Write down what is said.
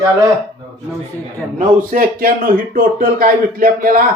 आलं? 991. 991. ही टोटल काय भेटली आपल्याला?